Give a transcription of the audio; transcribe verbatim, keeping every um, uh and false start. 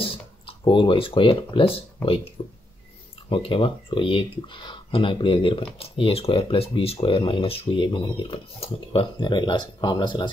Four y square plus y cube, ஓகேவா? So a cube நான் இப்படி எழுதியிருப்பேன், a square plus b square minus two ஏபின்னு எழுதியிருப்பேன், ஓகேவா? வேறு எல்லா ஃபார்முலாஸ் எல்லாம்.